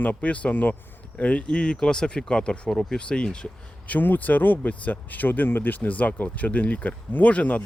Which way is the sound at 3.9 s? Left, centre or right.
Left.